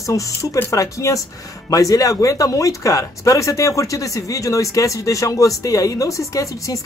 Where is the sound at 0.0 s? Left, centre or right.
Left.